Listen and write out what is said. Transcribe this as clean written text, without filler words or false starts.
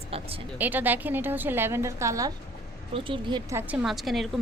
পাচ্ছেন। এটা দেখেন, এটা হচ্ছে ল্যাভেন্ডার কালার, প্রচুর ঘের থাকছে, মাঝখানে এরকম।